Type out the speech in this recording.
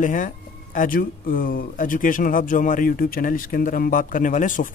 हैं educational hub जो हमारे यूट्यूब चैनल, इसके अंदर हम बात करने वाले सॉफ्टवेयर।